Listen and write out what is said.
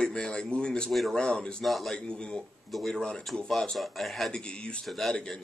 Man, like moving this weight around is not like moving the weight around at 205. So I had to get used to that again.